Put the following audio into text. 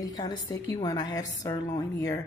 Any kind of steak you want. I have sirloin here.